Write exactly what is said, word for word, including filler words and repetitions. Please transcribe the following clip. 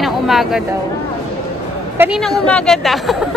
Kaninang umaga daw. Kaninang umaga daw.